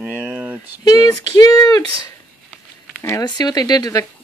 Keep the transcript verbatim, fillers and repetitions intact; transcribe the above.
Yeah, it's He's cute. All right, let's see what they did to the